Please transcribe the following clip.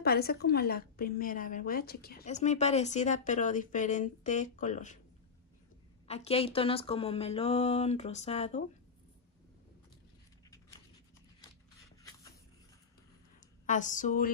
Parece como la primera. A ver, voy a chequear. Es muy parecida, pero diferente color. Aquí hay tonos como melón, rosado, azul.